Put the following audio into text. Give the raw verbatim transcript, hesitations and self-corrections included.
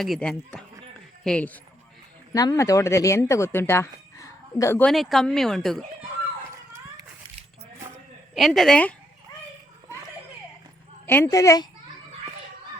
ಆಗಿದೆ ಅಂತ ಹೇಳಿ. ನಮ್ಮ ತೋಟದಲ್ಲಿ ಎಂತ ಗೊತ್ತುಂಟಾ? ಗ- ಗೊನೆ ಕಮ್ಮಿ ಉಂಟು. ಎಂತದೆ ಎಂತದೆ?